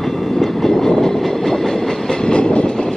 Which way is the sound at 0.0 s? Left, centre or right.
Centre.